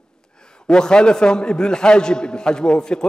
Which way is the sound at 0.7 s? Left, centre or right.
Centre.